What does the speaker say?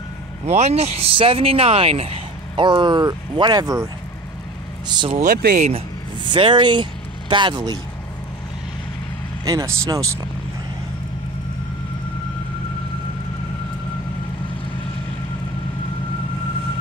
179 or whatever. Slipping very badly in a snowstorm.